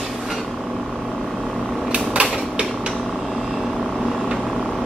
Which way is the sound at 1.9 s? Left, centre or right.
Right.